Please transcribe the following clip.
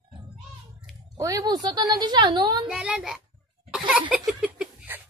Uy, busa ta na di siya, nun. Dala, da.